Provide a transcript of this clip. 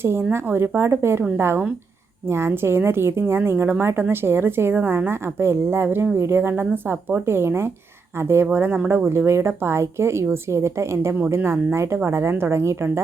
ചെയ്യുന്ന ഒരുപാട് പേരുണ്ടാവും. ഞാൻ ചെയ്യുന്ന രീതി ഞാൻ നിങ്ങളുമായിട്ടൊന്ന് ഷെയർ ചെയ്തതാണ്. അപ്പോൾ എല്ലാവരും വീഡിയോ കണ്ടൊന്ന് സപ്പോർട്ട് ചെയ്യണേ. അതേപോലെ നമ്മുടെ ഉലുവയുടെ പായ്ക്ക് യൂസ് ചെയ്തിട്ട് എന്റെ മുടി നന്നായിട്ട് വളരാൻ തുടങ്ങിയിട്ടുണ്ട്.